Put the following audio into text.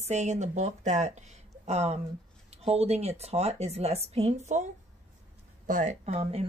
Say in the book that holding it taut is less painful, but in